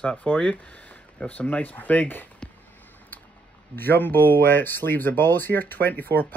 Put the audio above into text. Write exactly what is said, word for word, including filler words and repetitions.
That for you. We have some nice big jumbo uh, sleeves of balls here, twenty-four